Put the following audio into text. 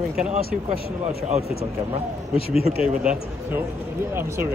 Can I ask you a question about your outfit on camera? Would you be okay with that? No, I'm sorry.